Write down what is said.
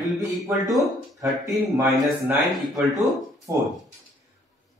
Will be equal to 13 minus 9 equal to 4.